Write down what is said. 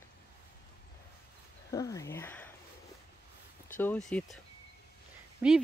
Ah ja. So is it. Wie.